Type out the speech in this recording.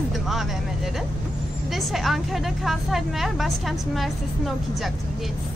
AVM'lerin. Bir de şey, Ankara'da kalsaydım eğer Başkent Üniversitesi'nde okuyacaktım.